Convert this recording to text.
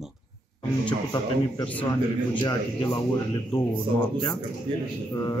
Am început a primi persoane refugiate de la orele 2 noaptea.